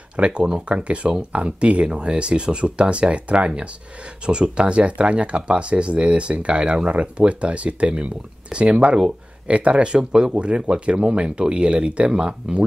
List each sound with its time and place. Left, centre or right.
0.1 s speech: right